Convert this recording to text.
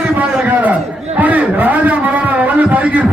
குடி ராஜா மலர் வழங்கு சைக்கிள்.